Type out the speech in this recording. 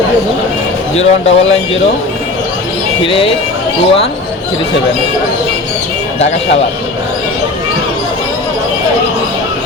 01990382137, Dhaka Savar.